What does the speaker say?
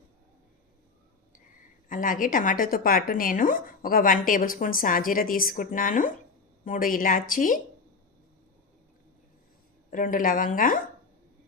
అలాగే టమాటోతో పాటు నేను ఒక 1 టేబుల్ స్పూన్ సాజీరా తీసుకుంటున్నాను, 3 ఇలాచి, 2 లవంగా.